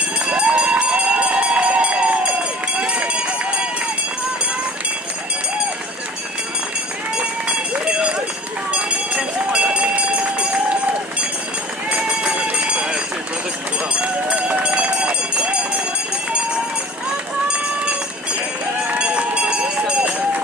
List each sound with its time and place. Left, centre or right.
0.3 s run: right
7.8 s run: centre
8.7 s a sound: centre
11.9 s run: right
14.0 s run: right
18.9 s run: centre